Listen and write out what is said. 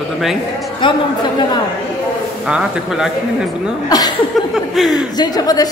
Tudo bem? Qual é o nome do seu canal? Ah, tem que olhar aqui, não lembro não. Gente, eu vou deixar.